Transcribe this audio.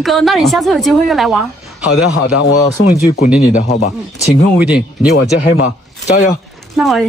哥，那你下次有机会又来玩。好的好的，我送一句鼓励你的话吧，晴空无顶，你我这黑马，加油！那我。